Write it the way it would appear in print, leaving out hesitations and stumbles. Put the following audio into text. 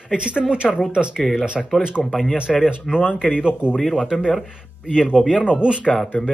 Existen muchas rutas que las actuales compañías aéreas no han querido cubrir o atender y el gobierno busca atender.